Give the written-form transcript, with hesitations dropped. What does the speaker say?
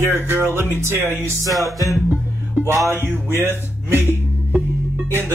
Here, girl, let me tell you something. While you with me in the